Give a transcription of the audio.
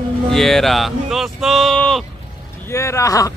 ये रहा दोस्तों, ये रहा।